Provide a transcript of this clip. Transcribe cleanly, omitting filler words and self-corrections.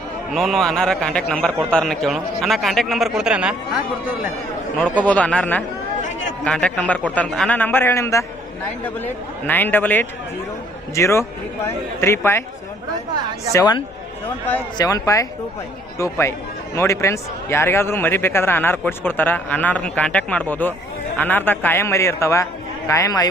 ನೋನು ಅನಾರ contact number ಕೊಡ್ತಾರನ್ನ ಕೇಳು. ಅಣ್ಣ, contact number ಕೊಡ್ತೀರ ಅಣ್ಣ? ಹಾಂ, ಕೊಡ್ತೀರಲ್ಲ. ನೋಡ್ಕೋಬೋದು, ಅನ್ನಾರ್ನ ಕಾಂಟ್ಯಾಕ್ಟ್ ನಂಬರ್ ಕೊಡ್ತಾರಂತ. ಅಣ್ಣ, ನಂಬರ್ ಹೇಳಿ ನಿಮ್ದು. 988. 988. 0. 0. 35. 35. 7 7. 7 5. 75. 25. 25. ನೋಡಿ ಫ್ರೆಂಡ್ಸ್, ಯಾರಿಗಾದ್ರೂ ಮರಿ ಬೇಕಾದ್ರೆ ಅನಾರ್ ಕೊಡಿಸ್ಕೊಡ್ತಾರ. ಅನಾರ್ನ ಕಾಂಟ್ಯಾಕ್ಟ್ ಮಾಡ್ಬೋದು. ಅನಾರ್ದಾಗ ಕಾಯಂ ಮರಿ ಇರ್ತಾವ, ಕಾಯಂ.